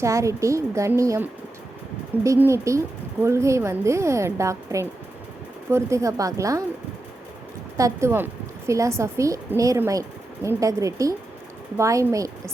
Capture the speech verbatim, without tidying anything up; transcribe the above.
Charity, கண்ணியம் dignity, கொள்கை வந்து டாக்ட்ரின். பொறுத்துக பார்க்கலாம். தத்துவம் ஃபிலாசபி, நேர்மை இன்டெகிரிட்டி, வாய்மை.